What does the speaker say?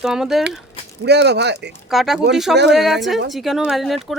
তো আমাদের কাটাকুটি সব হয়ে গেছে, চিকেনও ম্যারিনেট করে।